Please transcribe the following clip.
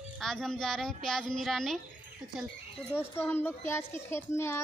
आज हम जा रहे हैं प्याज निराने। तो दोस्तों हम लोग प्याज के खेत में आ।